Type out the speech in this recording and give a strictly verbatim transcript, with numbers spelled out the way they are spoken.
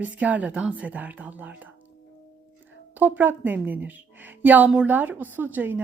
Rüzgarla dans eder dallarda. Toprak nemlenir. Yağmurlar usulca iner.